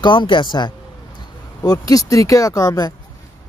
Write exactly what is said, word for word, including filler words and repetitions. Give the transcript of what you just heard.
काम कैसा है और किस तरीके का काम है।